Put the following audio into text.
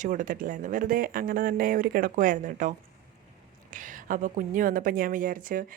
കൊടുത്തിട്ടില്ലായിരുന്നു. വെറുതെ അങ്ങനെ തന്നെ ഒരു കിടക്കുമായിരുന്നു കേട്ടോ. അപ്പോൾ കുഞ്ഞ് വന്നപ്പോൾ ഞാൻ വിചാരിച്ച്